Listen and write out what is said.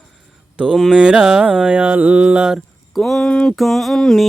তোমরা আল্লাহর কোন কোন।